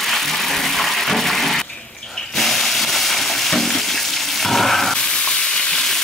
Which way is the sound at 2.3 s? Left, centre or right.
Centre.